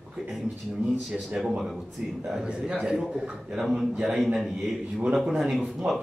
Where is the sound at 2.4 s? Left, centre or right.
Centre.